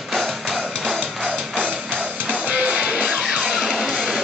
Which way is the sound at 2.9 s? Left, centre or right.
Centre.